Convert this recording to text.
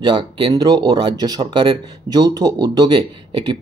যা কেন্দ্র ও রাজ্য সরকারের যৌথ উদ্যোগে একটি।